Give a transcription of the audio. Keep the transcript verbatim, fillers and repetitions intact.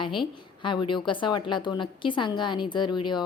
आहे. हा व्हिडिओ कसा वाटला तो नक्की सांगा आणि जर व्हिडिओ.